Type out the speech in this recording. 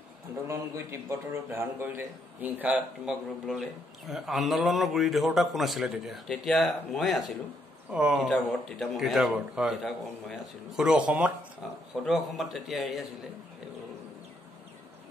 আন্দোলন গৈ তীব্ৰতৰ ৰূপ ধাৰণ কৰিলে, হিংসাত্মক ৰূপ ল'লে। আন্দোলনৰ গুৰি ধৰোঁতা কোন আছিলে তেতিয়া? তেতিয়া মই আছিলোঁ। তিতাবৰত তেতিয়া মই তিতাবৰত, হয়। তিতাবৰত মই আছিলোঁ। সদৌ অসমত? সদৌ অসমত তেতিয়া হেৰি আছিলে, এইবোৰ।